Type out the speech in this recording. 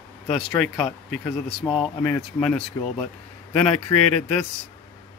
the straight cut because of the small, I mean, it's minuscule, but then I created this.